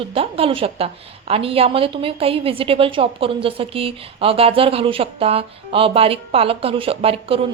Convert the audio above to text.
सुद्धा घालू शकता. आणि यामध्ये तुम्ही काही व्हेजिटेबल चॉप करून, जसं की गाजर घालू शकता, बारीक पालक बारीक करून.